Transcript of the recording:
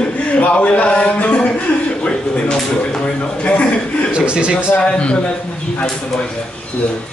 Bawi lang. Uy, dinoble ko yun, no? 66. Basahin ko lahat ng Ayos na boy ka. Yeah.